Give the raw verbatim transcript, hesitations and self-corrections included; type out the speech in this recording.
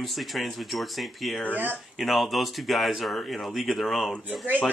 Famously trains with George Saint Pierre. Yep. You know, those two guys are, you know, league of their own. It's a great But